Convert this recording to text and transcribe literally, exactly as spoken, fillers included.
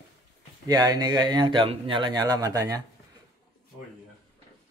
Ya, ini kayaknya udah nyala-nyala matanya. Oh iya.